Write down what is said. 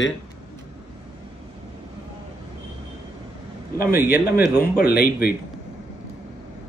எல்லாமே ரொம்ப light weight.